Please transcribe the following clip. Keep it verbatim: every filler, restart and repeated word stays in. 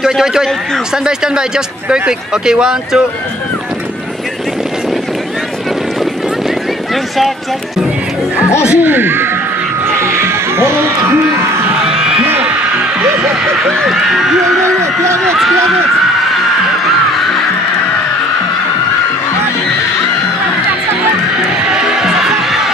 Wait, wait, wait. Stand by, stand by. Just very quick. Okay, one, two. Osu. Orange, green, blue. Iwe, iwe, iwe, kiamoch, kiamoch.